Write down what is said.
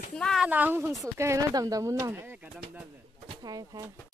Na, na hung lhung suh kai na dam dam un na. Ka dam dam. Phai, phai.